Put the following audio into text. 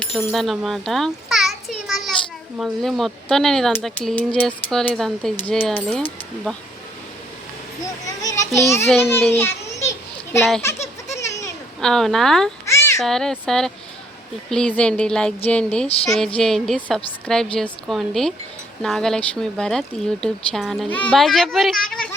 ఇట్లుందన్నమాట. మళ్ళీ మొత్తం నేను ఇదంతా క్లీన్ చేసుకోవాలి, ఇదంతా ఇది చేయాలి. బా, ప్లీజ్ అండి, లైక్. అవునా? సరే సరే. ప్లీజ్ అండి, లైక్ చేయండి, షేర్ చేయండి, సబ్స్క్రైబ్ చేసుకోండి. Nagalakshmi Bharat YouTube channel. Bye చెప్పురి.